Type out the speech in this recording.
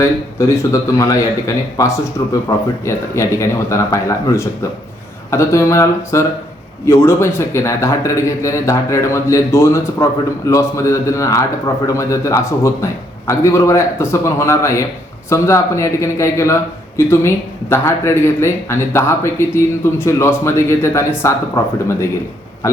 जाईल, तरीसुद्धा तुम्हाला या ठिकाणी 65 रुपये प्रॉफिट या ठिकाणी होताना पाहायला मिळू शकतं. आता तुम्ही म्हणाल, सर, एवढं पण शक्य नाही, 10 ट्रेड घेतल्याने 10 ट्रेडमधले दोनच प्रॉफिट लॉसमध्ये जातील आणि 8 प्रॉफिटमध्ये जातील, असं होत नाही. अगदी बरोबर आहे, तसं पण होणार नाही आहे. समजा आपण या ठिकाणी काय केलं की तुम्ही 10 ट्रेड घेतले आणि 10पैकी 3 तुमचे लॉसमध्ये घेतलेत आणि 7 प्रॉफिटमध्ये गेले.